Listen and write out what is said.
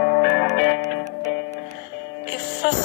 If I